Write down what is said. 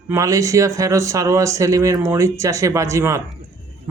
Malaysia ফেরত সারোয়ার সেলিমের মরিচ চাষে বাজিমাত।